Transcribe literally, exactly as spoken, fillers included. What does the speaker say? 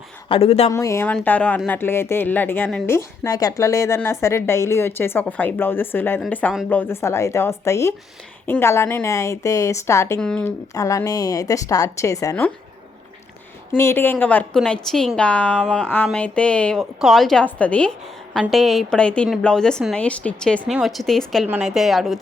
అడుగుదాము ఏమంటారో అన్నట్లుగా అయితే వెళ్ళి అడిగానండి. నాకు ఎట్లా లేదన్నా సరే డైలీ వచ్చేసి ఒక ఫైవ్ బ్లౌజెస్ లేదంటే సెవెన్ బ్లౌజెస్ అలా అయితే వస్తాయి. ఇంకా అలానే నేనైతే స్టార్టింగ్ అలానే అయితే స్టార్ట్ చేశాను. నీట్గా ఇంకా వర్క్ నచ్చి ఇంకా ఆమె అయితే కాల్ చేస్తుంది. అంటే ఇప్పుడైతే ఇన్ని బ్లౌజెస్ ఉన్నాయి స్టిచ్ చేసి వచ్చి తీసుకెళ్ళమని అయితే అడుగుతుంది.